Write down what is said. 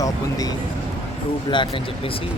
Shop ఉంది, two black అని చెప్పేసి.